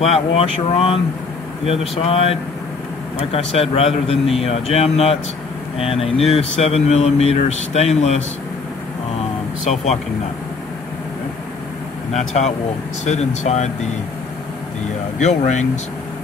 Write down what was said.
Flat washer on the other side, like I said, rather than the jam nuts, and a new 7mm stainless self-locking nut. Okay. And that's how it will sit inside the gill rings.